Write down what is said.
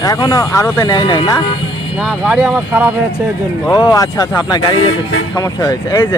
এখনো আড়তে নেয় নাই না? না, গাড়ি আমার খারাপ হয়েছে এর জন্য। ও আচ্ছা আচ্ছা, আপনার গাড়ির সমস্যা হয়েছে। এই যে।